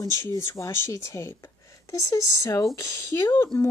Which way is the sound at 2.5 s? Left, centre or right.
Left.